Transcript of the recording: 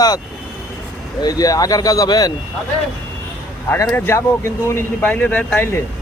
এই যে আগারগাঁও যাবেন? আগারগাঁও যাবো, কিন্তু উনি যদি বাইরে দেয় তাইলে।